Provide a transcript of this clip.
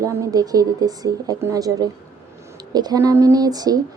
আমি দেখিয়ে দিতেছি এক নজরে। এখানে আমি নিয়েছি।